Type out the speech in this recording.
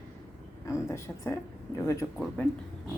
আমাদের সাথে যোগাযোগ করবেন।